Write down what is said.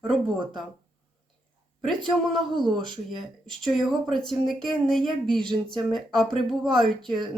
Робота. При цьому наголошує, що його працівники не є біженцями, а прибувають.